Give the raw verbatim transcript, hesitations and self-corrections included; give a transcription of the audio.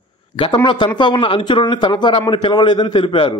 గతంలో తనతో ఉన్న అనుచరుల్ని తనతో రమ్మని పిలవలేదని తెలిపారు.